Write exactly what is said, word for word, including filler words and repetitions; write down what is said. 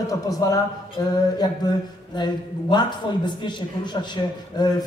To pozwala jakby łatwo i bezpiecznie poruszać się.